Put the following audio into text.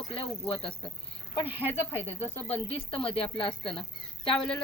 आपल्या उगवत असतं. पण ह्याचा फायदा जसं बंदिस्तमध्ये आपलं असतं ना, त्यावेळेला.